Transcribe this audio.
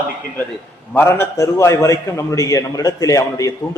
ஆரம்பிக்கின்றது. மரண தருவாய் வரைக்கும் நம்மளிடத்திலே அவனுடைய தூண்டு.